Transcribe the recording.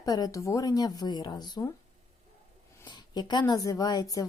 Перетворення виразу, яке називається.